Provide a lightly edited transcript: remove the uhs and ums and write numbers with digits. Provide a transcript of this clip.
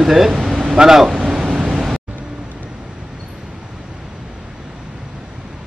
Thế bắt đầu.